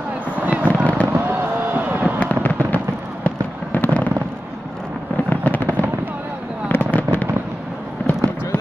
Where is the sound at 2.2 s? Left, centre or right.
Left.